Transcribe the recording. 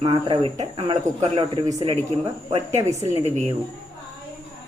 മാത്രം ഇട്ട് നമ്മൾ കുക്കറിലോട്ടൊരു വിസിലടിക്കുമ്പോൾ ഒറ്റ വിസിലിനിത് വേവും.